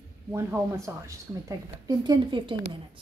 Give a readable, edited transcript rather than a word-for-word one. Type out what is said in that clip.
One whole massage. It's going to take about 10 to 15 minutes.